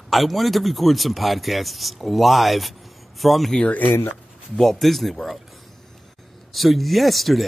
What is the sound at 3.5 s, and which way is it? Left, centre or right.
Speech, left.